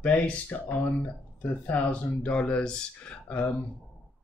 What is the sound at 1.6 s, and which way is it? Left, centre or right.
Speech, left.